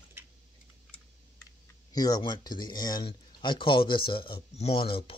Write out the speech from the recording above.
Here I went to the end. I call this a monopole.